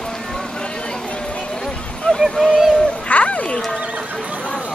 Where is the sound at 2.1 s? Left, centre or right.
Left.